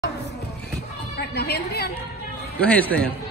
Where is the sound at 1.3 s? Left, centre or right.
Left.